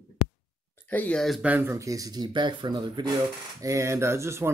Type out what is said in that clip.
Hey guys, Ben from KCT back for another video, and I just want